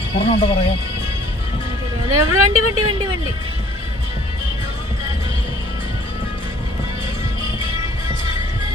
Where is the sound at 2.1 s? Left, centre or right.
Right.